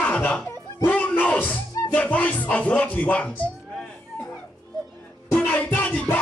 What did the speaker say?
Father who knows the voice of what we want. Tunahitaji.